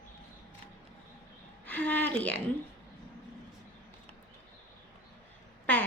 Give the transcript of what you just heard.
5 เหรียญ